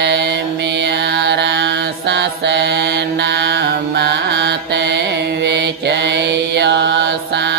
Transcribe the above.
Mārassa senāmāti vijayo